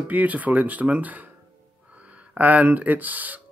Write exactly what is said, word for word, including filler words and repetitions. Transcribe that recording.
A beautiful instrument, and it's